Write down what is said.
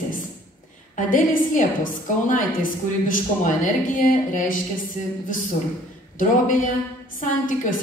Adelės Liepos Kaunaitės kūrybiškumo energija reiškiasi visur – drobėje, santykiuose.